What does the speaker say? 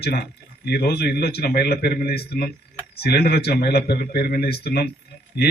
ఈ రోజు ఇల్లు వచ్చిన మహిళల పేరు మీద ఇస్తున్నాం, సిలిండర్ వచ్చిన మహిళల పేరు మీద ఇస్తున్నాం.